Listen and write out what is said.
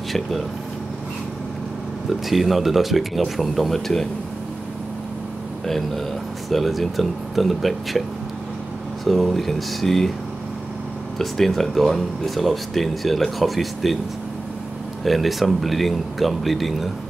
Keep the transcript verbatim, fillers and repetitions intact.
Check the the teeth. Now the dog's waking up from dormitory and, and uh, Stelazine, turn, turn the back check. So you can see the stains are gone. There's a lot of stains here, like coffee stains, and there's some bleeding, gum bleeding. Uh.